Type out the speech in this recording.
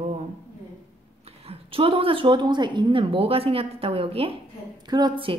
네. 주어 동사 주어 동사 있는 뭐가 생략됐다고 여기에? That. 그렇지.